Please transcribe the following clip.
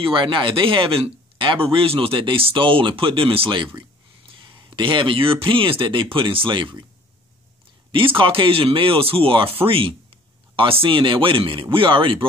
You right now, if they having Aboriginals that they stole and put them in slavery, they having Europeans that they put in slavery. These Caucasian males who are free are seeing that, wait a minute, we already broke.